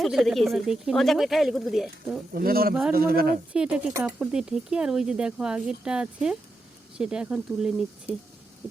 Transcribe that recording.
তোমরা দেখে নিও। তো এবার মনে হচ্ছে এটাকে কাপড় দিয়ে ঢেকে, আর ওই যে দেখো আগেরটা আছে সেটা এখন তুলে নিচ্ছে।